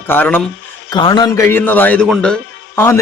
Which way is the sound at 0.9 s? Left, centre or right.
Centre.